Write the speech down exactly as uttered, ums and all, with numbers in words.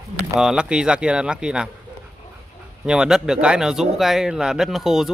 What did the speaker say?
Ờ, Lucky ra kia là Lucky nào. Nhưng mà đất được cái nó rũ cái là đất nó khô rũ.